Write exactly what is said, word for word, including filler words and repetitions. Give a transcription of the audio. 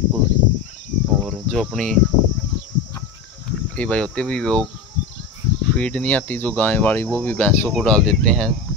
और जो अपनी कई भाई होते भी वो फीड नहीं आती जो गाय वाली, वो भी भैंसों को डाल देते हैं।